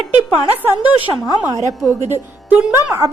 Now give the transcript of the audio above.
இரட்டிப்பான சந்தோஷமா மாறப்போகுது. துன்பம்.